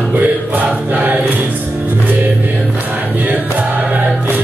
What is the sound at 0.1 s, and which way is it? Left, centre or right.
Music, right.